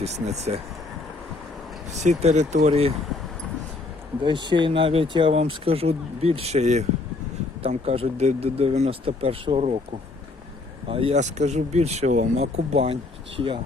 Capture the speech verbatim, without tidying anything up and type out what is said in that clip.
На це. Всі території. Да ще й навіть я вам скажу більше є. Там кажуть, до до дев'яносто першого року. А я скажу більше вам, а Кубань чия?